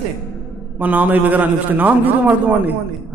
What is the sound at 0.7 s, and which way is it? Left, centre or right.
A man's voice, right.